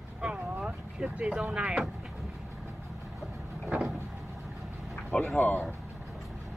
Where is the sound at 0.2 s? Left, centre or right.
Centre.